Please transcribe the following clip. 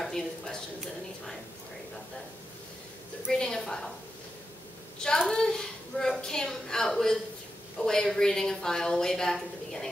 Me with questions at any time. Sorry about that. So reading a file. Java came out with a way of reading a file way back at the beginning.